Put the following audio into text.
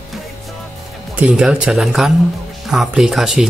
Tinggal jalankan aplikasi.